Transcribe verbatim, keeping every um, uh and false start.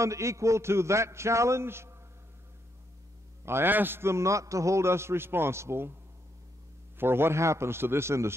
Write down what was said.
Equal to that challenge, I ask them not to hold us responsible for what happens to this industry.